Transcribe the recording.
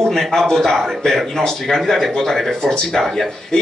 Urne, a votare per i nostri candidati, a votare per Forza Italia. E